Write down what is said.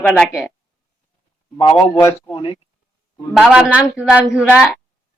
ডাকে। বাবাও বয়স্ক অনেক। বাবার নাম সুধাংশু রায়।